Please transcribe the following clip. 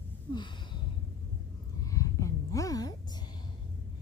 And that